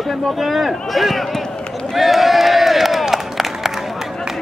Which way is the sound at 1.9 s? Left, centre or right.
Centre.